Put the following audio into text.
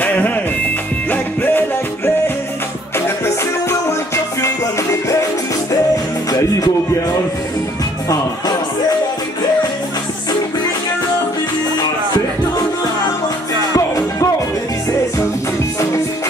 Like play, like play. The person we want chop you run the bed to stay. There you go, girls. Say I be crazy. We can love me. I say, go, go. Baby, say something.